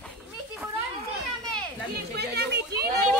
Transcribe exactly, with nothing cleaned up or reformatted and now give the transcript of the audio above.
Mis tiburones, dígame. Y encuentra mi chino.